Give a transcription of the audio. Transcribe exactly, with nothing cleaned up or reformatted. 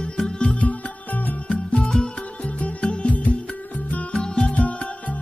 (no speech)